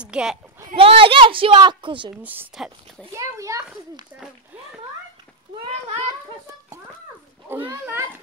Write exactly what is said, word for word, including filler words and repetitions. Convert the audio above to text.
Get. Well, I guess you are cousins, technically. Yeah, we are cousins, so. Yeah, man. We're allowed. We're allowed.